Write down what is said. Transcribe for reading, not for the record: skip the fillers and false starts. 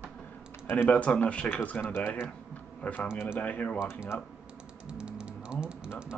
Any bets on if Shaco's gonna die here? Or if I'm gonna die here walking up? No.